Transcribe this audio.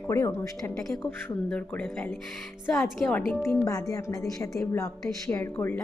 করে অনুষ্ঠানটাকে খুব সুন্দর করে ফেলে। সো আজকে অনেক দিন বাদে আপনাদের সাথে ব্লগটা শেয়ার করলাম।